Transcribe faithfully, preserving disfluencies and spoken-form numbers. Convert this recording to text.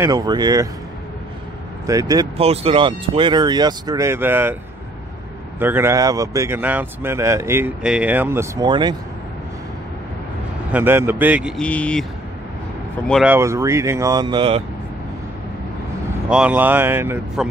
Over here. They did post it on Twitter yesterday that they're gonna have a big announcement at eight A M this morning. And then the Big E, from what I was reading on the online from